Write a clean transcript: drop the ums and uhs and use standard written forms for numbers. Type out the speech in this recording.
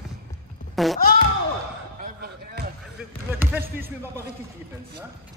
Oh! Einfach er. Über Defense spiele ich mir aber richtig Defense, ne?